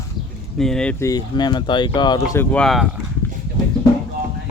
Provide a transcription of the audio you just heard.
นี่ใน FC แม่มาตอยก็รู้สึกว่า